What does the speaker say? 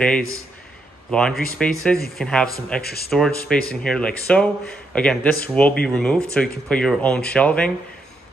Today's laundry spaces, you can have some extra storage space in here like so. Again, this will be removed so you can put your own shelving.